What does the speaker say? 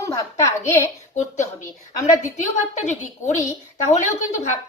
ভাগটা আগে করতে হবে। আমরা দ্বিতীয় ভাগটা যদি করি তাহলেও কিন্তু ভাগ।